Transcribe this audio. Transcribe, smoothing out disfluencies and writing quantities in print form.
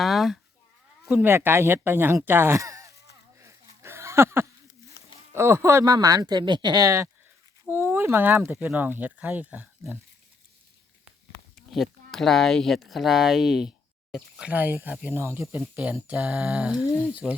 คุณแม่กายเห็ดไปหยังจ้า โอ้ยมาหมานเถอะแม่ โอ้ยมางามแต่พี่น้องเห็ดไข่ค่ะนั่น เห็ดใครเห็ดใคร เห็ดใครค่ะพี่น้องที่เป็นเปลี่ยนจ้า สวย